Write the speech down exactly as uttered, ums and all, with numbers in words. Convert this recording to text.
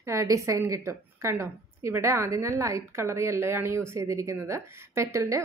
Design കിട്ടും. കണ്ടോ, ഇവിടെ ആദ്യം ഞാൻ light colour yellow ആണ് യൂസ് ചെയ്തിരിക്കുന്നത്. പെറ്റലിന്റെ.